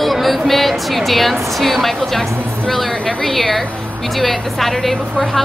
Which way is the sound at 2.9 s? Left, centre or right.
Left.